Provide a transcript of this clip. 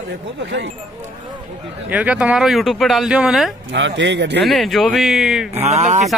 देखो तो सही। ये क्या तुम्हारो यूट्यूब पे डाल दियो मैंने। हाँ ठीक है, ठीक है। नहीं, जो भी मतलब किसान।